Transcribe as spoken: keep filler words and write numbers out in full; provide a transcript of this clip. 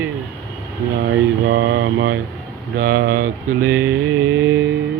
নাই বা আমায় ডাকলে।